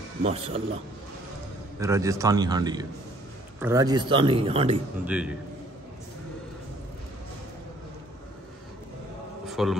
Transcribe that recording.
माशाअल्लाह। राजस्थानी हांडी है। राजस्थानी हांडी। जी जी। फुल।